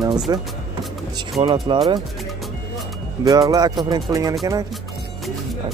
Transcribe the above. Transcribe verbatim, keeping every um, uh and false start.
Mashinamizda ichki holatlari, bu yoqlar akvaprint qilingan ekan aka.